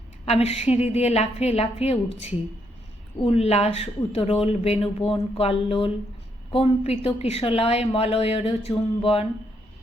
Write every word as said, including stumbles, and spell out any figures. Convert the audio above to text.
আমি সিঁড়ি দিয়ে লাফিয়ে লাফিয়ে উঠছি। উল্লাস উতরল বেণুবন কল্লোল, কম্পিত কিশলয় মলয়ের চুম্বন।